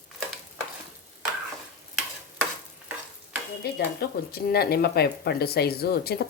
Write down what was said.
చూడండి, దాంట్లో కొంచెం చిన్న నిమ్మకాయ పండు సైజు చింత.